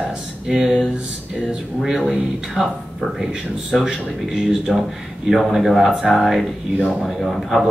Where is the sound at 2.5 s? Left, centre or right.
Centre.